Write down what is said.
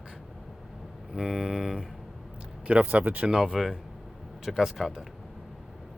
kierowca wyczynowy czy kaskader.